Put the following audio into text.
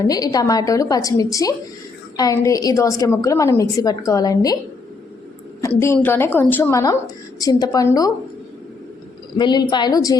ఈ టమాటోలు, పచ్చిమిర్చి అండ్ ఈ దోసకాయ ముక్కలు మనం మిక్సీ పట్టుకోవాలండి. దీంట్లోనే కొంచెం మనం చింతపండు, వెల్లుల్లిపాయలు,